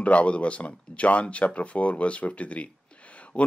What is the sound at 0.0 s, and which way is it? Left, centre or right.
Speech, left.